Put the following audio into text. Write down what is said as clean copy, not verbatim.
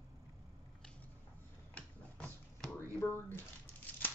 Max Friberg.